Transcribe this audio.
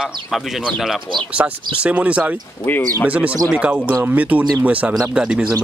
M ap vin jwenn ou anndan lakou a. Sa se monin sa wi? Wi, wi. Mezanmi, se premye ka ougan, m etone m wè sa, men n ap gade mezanmi.